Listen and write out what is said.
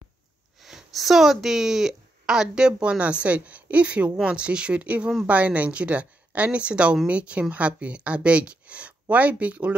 So the Adebona said, if he wants, he should even buy Nigeria. Anything that will make him happy. I beg. Why big?